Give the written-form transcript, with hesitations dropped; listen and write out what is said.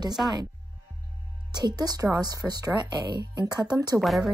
Design. Take the straws for strut A and cut them to whatever